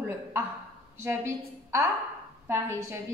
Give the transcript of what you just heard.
Le A. J'habite à Paris. J'habite.